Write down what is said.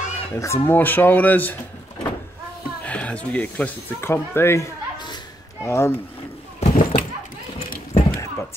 And some more shoulders as we get closer to comp day. But